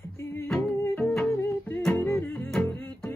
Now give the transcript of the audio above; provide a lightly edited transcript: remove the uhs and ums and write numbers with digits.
(no speech)